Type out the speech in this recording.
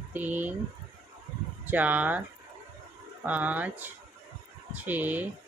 3, 4, 5, 6।